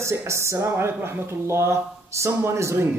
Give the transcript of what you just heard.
Say, Assalamu alaikum wa rahmatullah, someone is ringing.